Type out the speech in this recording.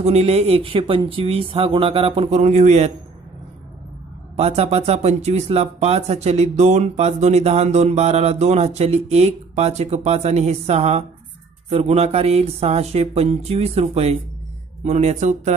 गुणिले 125 हा गुणाकार आपण करून घेऊयात. पाचा पाचा 25ला 5 हातचाली 2, 5 दोन्ही 10, 2 12ला 2 हातचाली 1, 5 1 5 आणि हे 6, तर गुणाकार येईल 625 रुपये. म्हणून याचं उत्तर.